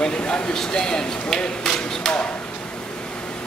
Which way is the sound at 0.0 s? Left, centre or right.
Centre.